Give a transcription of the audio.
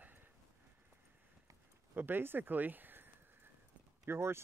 But basically, your horse